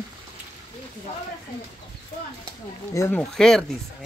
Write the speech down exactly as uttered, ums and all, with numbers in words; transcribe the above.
Es mujer, dice.